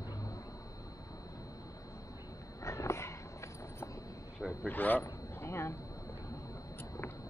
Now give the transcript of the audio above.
Should I pick her up? Hang on.